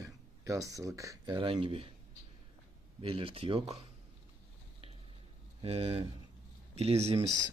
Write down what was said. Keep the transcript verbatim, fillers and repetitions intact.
Yassılık herhangi bir belirti yok. Ee, bileziğimiz.